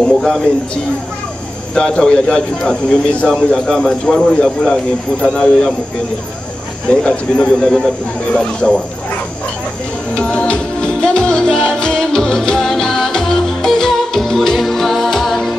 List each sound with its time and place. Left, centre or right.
0.0 s speech: centre
1.8 s a man's voice: centre
6.9 s a man's voice: centre
10.1 s music: left; by 15.5 s centre